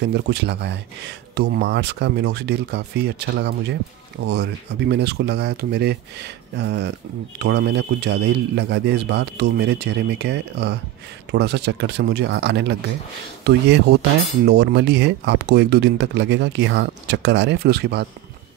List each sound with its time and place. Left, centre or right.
0.0 s speech: right